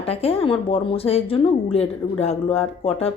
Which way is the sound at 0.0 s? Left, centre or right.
Left.